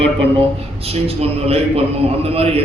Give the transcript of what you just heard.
பண்ணணும், ஸ்ட்ரிங்ஸ் பண்ணணும், லைவ் பண்ணணும், அந்த மாதிரி.